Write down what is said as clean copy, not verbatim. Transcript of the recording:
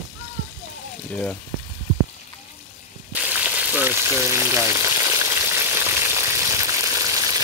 Yeah. First turning, guys.